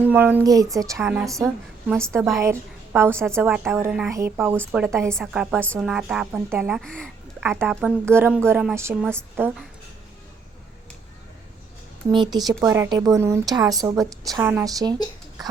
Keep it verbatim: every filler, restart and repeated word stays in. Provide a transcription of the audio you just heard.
मळून घ्यायचं छान असं मस्त. बाहेर पावसाचं वातावरण आहे, पाऊस पडत आहे सकाळपासून. आता आपण त्याला आता आपण गरम गरम असे मस्त मेथीचे पराठे बनवून चहासोबत छान असे.